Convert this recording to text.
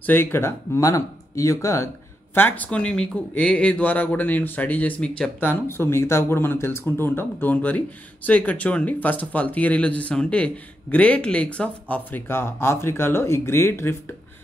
So ఇక్కడ మనం ఈ యొక్క ఫ్యాక్ట్స్ కొన్ని మీకు ఏ ద్వారా కూడా నేను స్టడీ చేసి మీకు చెప్తాను. సో మిగతా కూడా మనం తెలుసుకుంటూ ఉంటాం, don't worry. So ఇక్కడ చూడండి, first of all థియరీలో చూసామంటే great lakes of Africa, ఆఫ్రికాలో ఈ గ్రేట్ రిఫ్ట్